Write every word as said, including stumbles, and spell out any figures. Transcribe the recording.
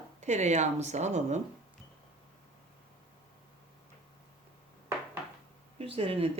Tereyağımızı alalım. Üzerine de